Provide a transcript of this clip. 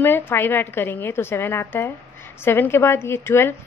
में 5 ऐड करेंगे तो 7 आता है। 7 के बाद ये 12।